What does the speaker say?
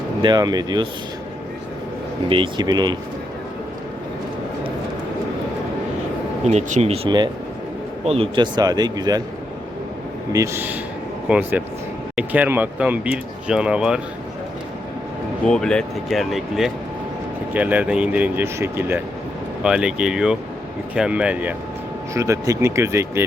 Devam ediyoruz. B2010. Yine çim biçme oldukça sade, güzel bir konsept. Ekermak'tan bir canavar goble tekerlekli. Tekerlerden indirince şu şekilde hale geliyor. Mükemmel ya. Şurada teknik özellikleri.